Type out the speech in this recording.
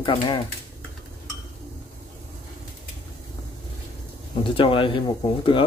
Canh ha. Mình sẽ cho vào đây thêm một muỗng tương ớt.